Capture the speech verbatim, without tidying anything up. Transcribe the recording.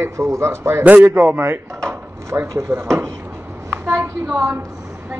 Grateful, that's why. There you go, mate. Thank you very much. Thank you, Lance.